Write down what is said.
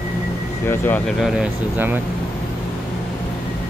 10月26点13分。